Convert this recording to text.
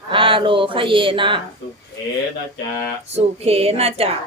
Ārogyena. Sukhena ca. Sukhena ca.